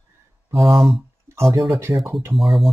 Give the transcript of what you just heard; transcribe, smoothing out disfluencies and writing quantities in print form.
But I'll give it a clear coat tomorrow.